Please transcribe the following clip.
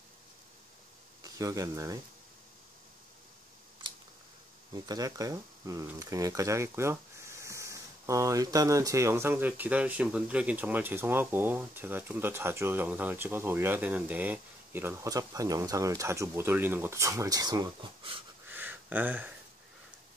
기억이 안 나네. 여기까지 할까요? 그럼 여기까지 하겠고요. 일단은 제 영상들 기다려주신 분들에겐 정말 죄송하고, 제가 좀 더 자주 영상을 찍어서 올려야 되는데 이런 허접한 영상을 자주 못 올리는 것도 정말 죄송하고.